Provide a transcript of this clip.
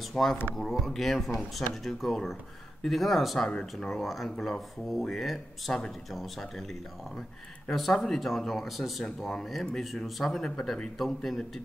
Why for Guru again from 72 Coder. ဒီကနေ့စပြီးတော့ကျွန်တော်တို့က Angular 4ရဲ့ service တွေအကြောင်းစတင်လေ့လာပါမယ်။အဲ့တော့ service တွေအကြောင်းကျွန်တော် assistant သွားမယ်။မိတ်ဆွေတို့ service နဲ့ပတ်သက်ပြီးသုံးသင့်တဲ့